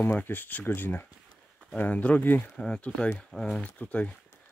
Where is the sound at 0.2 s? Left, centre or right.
Left.